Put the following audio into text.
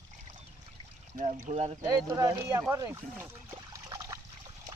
ভোলার। এই তোরা ইয়া কর রে।